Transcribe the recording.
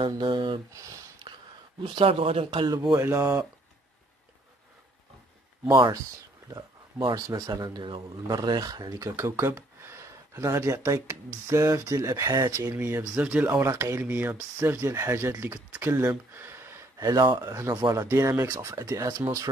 نفترض غادي نقلبوا على مارس، لا مارس مثلا، يعني المريخ يعني ككوكب. هنا غادي يعطيك بزاف ديال الأبحاث علمية، بزاف ديال الأوراق علمية، بزاف ديال الحاجات اللي كتتكلم على هنا. Voilà، dynamics of the atmosphere.